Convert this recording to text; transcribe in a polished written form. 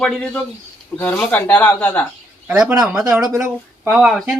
પડી રહ્યું તો ઘરમાં કંટાળા આવતા હતા. અરે પણ આમાં તો આવડે પેલો પાવ આવશે ને.